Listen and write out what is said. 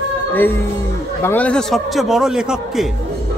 এই বাংলাদেশের সবচেয়ে বড় লেখক কে?